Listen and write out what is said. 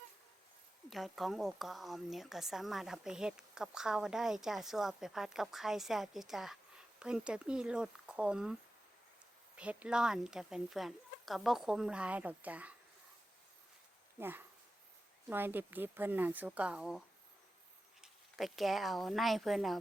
ยอดของโอกะออมเนี่ยก็สามารถเอาไปเฮ็ดกับข้าวได้จ้า สุเอาไปผัดกับไข่แซ่บอยู่จ้า เพิ่นจะมีรสขม เผ็ดร้อนจ้ะเพื่อนๆ ก็บ่ขมหลายดอกจ้ะ เนี่ย หน่วยดิบๆ เพิ่นน่ะ สุก็เอาไปแกะเอาในเพิ่นเอา